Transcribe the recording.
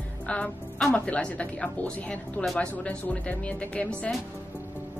Ammattilaisiltakin apua siihen tulevaisuuden suunnitelmien tekemiseen.